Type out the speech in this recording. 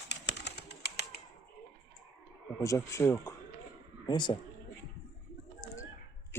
Yapacak bir şey yok. Neyse.